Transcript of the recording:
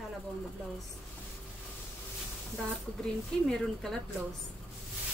చాలా బాగుంది blouse. Dark గ్రీన్కి maroon colour blouse.